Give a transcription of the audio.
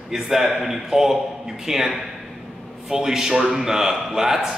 Is that when you pull, you can't fully shorten the lats.